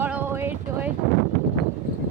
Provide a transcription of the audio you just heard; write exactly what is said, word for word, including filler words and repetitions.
Wait wait.